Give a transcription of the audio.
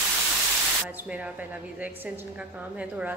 आज मेरा पहला वीज़ा एक्सटेंशन का काम है थोड़ा।